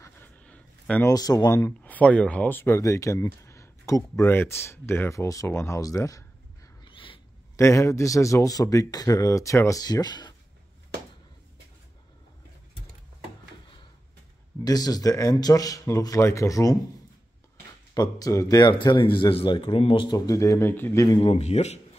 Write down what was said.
And also one firehouse where they can cook bread. They have also one house there. They have, this is also big terrace here. This is the enter, looks like a room, but they are telling this as like room. Most of the they make living room here.